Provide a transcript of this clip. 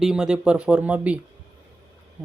डीमध्ये परफॉर्मा बी.